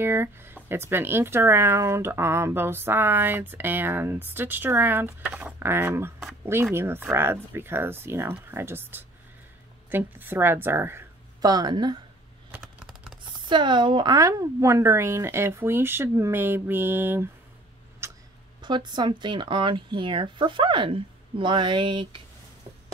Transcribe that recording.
It's been inked around on both sides and stitched around. I'm leaving the threads because, you know, I just think the threads are fun. So I'm wondering if we should maybe put something on here for fun, like